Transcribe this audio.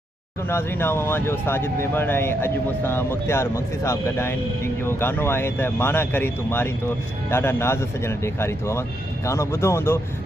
ناظرين، آئون اوهان جو ساجد ميمڻ ۽ اڄ مون سان مختيار مگسي صاحب گڏ آهن، جن جو گانو آهي ته ماڻا ڪرين تون مارين ٿو، ڏاڍا ناز سڄڻ ڏيکارين ٿو. اوهان گانو ٻڌو هوندو.